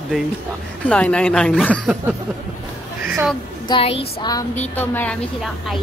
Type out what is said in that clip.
Day. 999. So guys, dito marami silang.